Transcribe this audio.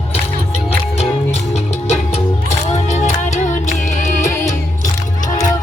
কোন কারণে।